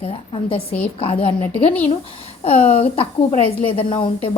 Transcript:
కదా, అంత సేఫ్ కాదు అన్నట్టుగా నేను తక్కువ ప్రైస్లో ఏదన్నా ఉంటే.